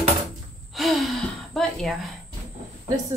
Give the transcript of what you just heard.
But yeah, this is.